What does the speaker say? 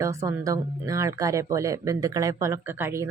സ്വന്തം ആൾക്കാരെ പോലെ ബന്ധുക്കളെ പോലൊക്കെ കഴിയുന്ന.